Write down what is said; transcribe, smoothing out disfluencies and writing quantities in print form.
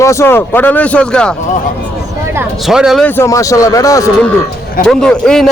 আছো? কটা লইছো আজকা? ছয়টা লইছো, মাশাআল্লাহ, বেড়া আছো বন্ধু। বন্ধু এই।